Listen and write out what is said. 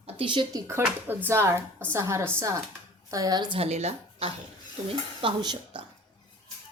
अतिशय तिखट जाड असा हा रस्सा तयार झालेला आहे, तुम्ही पाहू शकता.